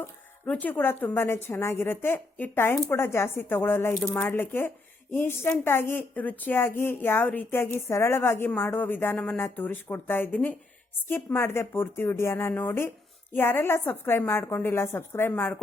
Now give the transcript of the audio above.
ರುಚಿ ಕೂಡ ತುಂಬಾ ಚೆನ್ನಾಗಿರುತ್ತೆ. ಈ ಟೈಮ್ ಕೂಡ ಜಾಸ್ತಿ ತಗೊಳ್ಳಲ್ಲ ಇದು ಮಾಡಲಿಕ್ಕೆ. ಇನ್ಸ್ಟಂಟಾಗಿ ರುಚಿಯಾಗಿ ಯಾವ ರೀತಿಯಾಗಿ ಸರಳವಾಗಿ ಮಾಡುವ ವಿಧಾನವನ್ನು ತೋರಿಸ್ಕೊಡ್ತಾ ಇದ್ದೀನಿ. ಸ್ಕಿಪ್ ಮಾಡದೆ ಪೂರ್ತಿ ವಿಡಿಯೋನ ನೋಡಿ. ಯಾರೆಲ್ಲ ಸಬ್ಸ್ಕ್ರೈಬ್ ಮಾಡ್ಕೊಂಡಿಲ್ಲ, ಸಬ್ಸ್ಕ್ರೈಬ್ ಮಾಡ್ಕೊಂಡು.